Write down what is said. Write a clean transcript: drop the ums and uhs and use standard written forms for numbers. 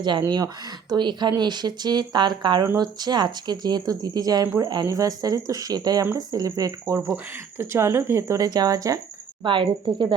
জানিও। তো এখানে এসেছি তার কারণ হচ্ছে আজকে যেহেতু দিদি জামাইবাবুর অ্যানিভার্সারি, তো সেটাই আমরা সেলিব্রেট করব। তো চলো ভেতরে যাওয়া যাক। বাইরের থেকে।